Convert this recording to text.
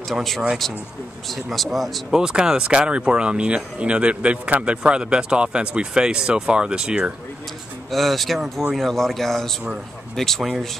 Throwing strikes and just hitting my spots. What was kind of the scouting report on them? You know, they're probably the best offense we've faced so far this year. Scouting report, you know, a lot of guys were big swingers.